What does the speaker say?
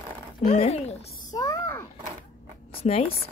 No. It's nice.